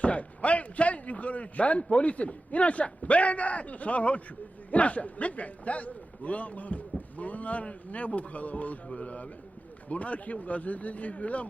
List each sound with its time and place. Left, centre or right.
0.0 s speech: left